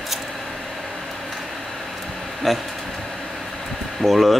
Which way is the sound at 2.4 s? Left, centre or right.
Centre.